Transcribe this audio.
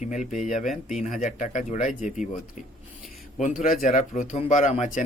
Female পেয়ে যাবেন 3000 টাকা জোড়ায় জেপি বদ্রি। বন্ধুরা, যারা প্রথমবার আমার চ্যানেল